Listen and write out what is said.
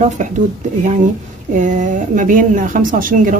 في حدود يعني ما بين 25 جرام.